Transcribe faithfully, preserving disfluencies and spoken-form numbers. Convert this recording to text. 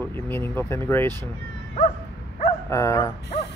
Meaning of immigration. Uh,